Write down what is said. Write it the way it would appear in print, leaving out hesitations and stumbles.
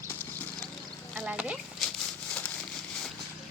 అలాగే.